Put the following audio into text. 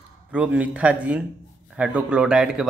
प्रोमिथाजीन hydrochloride के।